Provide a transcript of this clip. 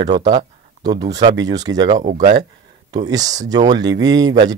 होता तो दूसरा बीज उसकी जगह उग गए। तो इस जो लीवी।